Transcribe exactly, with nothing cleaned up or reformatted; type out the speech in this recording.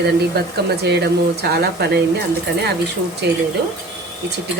లేదండి, బతుకమ్మ చేయడము చాలా పని అయింది, అందుకనే అవి షూట్ చేయలేదు. ఈ చిట్టి.